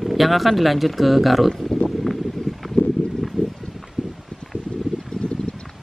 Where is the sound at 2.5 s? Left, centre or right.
Centre.